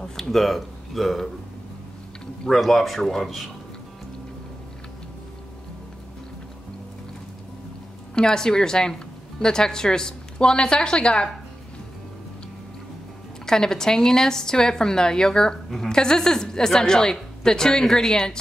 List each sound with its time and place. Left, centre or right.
0.0 s speech: centre
2.4 s speech: centre
8.1 s a woman's voice: centre
13.5 s a woman's voice: centre